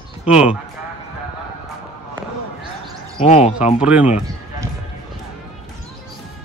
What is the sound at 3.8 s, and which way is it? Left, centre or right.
Speech, centre.